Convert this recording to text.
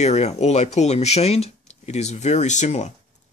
Area, although poorly machined, it is very similar.